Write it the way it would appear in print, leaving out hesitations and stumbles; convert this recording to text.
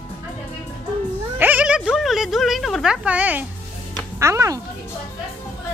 Lihat dulu ini nomor berapa eh? Amang.